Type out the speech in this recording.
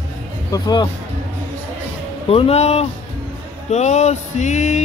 Por favor. Uno, dos y.